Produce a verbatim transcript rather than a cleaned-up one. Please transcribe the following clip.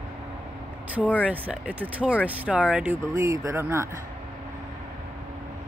Taurus, it's a Taurus star, I do believe, but I'm not.